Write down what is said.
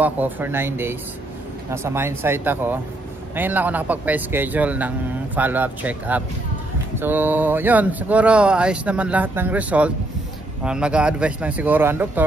Ako for 9 days. Nasa mine site ako. Ngayon lang ako nakapagpa-schedule ng follow-up check-up. So, yun, siguro ayos naman lahat ng result. Mag-a-advise lang siguro ang doktor.